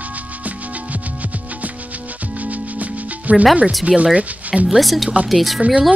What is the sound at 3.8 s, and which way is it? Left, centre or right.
Speech, right.